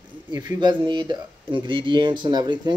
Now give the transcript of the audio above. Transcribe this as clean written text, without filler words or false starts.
If you guys need ingredients and everything,